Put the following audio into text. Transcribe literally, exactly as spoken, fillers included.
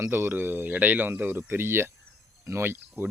வந்த ஒரு இடையில வந்த ஒரு பெரிய நோய். கொடி.